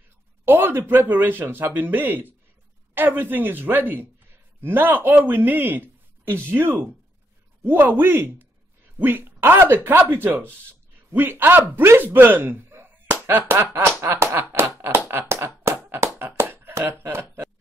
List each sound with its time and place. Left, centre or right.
0.5 s a man's voice: right
13.7 s speech: right
14.4 s a sound: right